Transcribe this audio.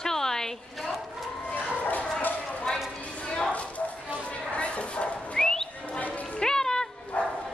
Toy. Greta!